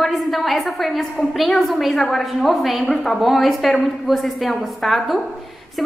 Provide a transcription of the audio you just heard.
Então, essa foi as minhas comprinhas do mês agora de novembro, tá bom? Eu espero muito que vocês tenham gostado. Se